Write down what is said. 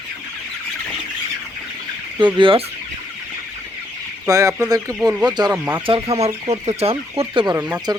তো ভিউয়ার্স, তাই আপনাদেরকে বলবো, যারা মাচার খামার করতে চান করতে পারেন। মাচার।